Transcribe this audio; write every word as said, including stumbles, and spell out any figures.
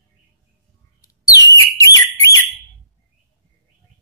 (no speech)